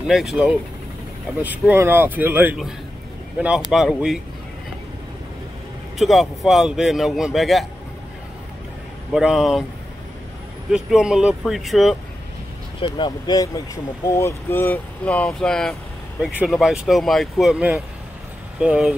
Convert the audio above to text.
Next load. I've been screwing off here lately. Been off about a week. Took off for Father's Day and never went back out. But just doing my little pre-trip, checking out my deck, making sure my board's good, you know what I'm saying? Make sure nobody stole my equipment, because